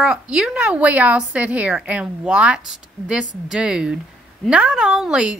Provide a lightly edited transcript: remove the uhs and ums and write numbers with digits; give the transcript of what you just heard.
You know, we all sit here and watched this dude not only